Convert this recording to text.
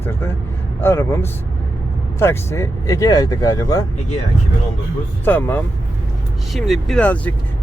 Arabamız taksi Egea'ydı galiba. Egea 2019. Tamam. Şimdi birazcık.